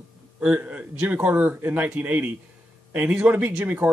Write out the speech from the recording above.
Jimmy Carter in 1980, and he's going to beat Jimmy Carter.